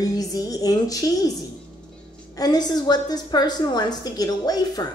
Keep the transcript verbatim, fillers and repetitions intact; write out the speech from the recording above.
Greasy and cheesy. And this is what this person wants to get away from.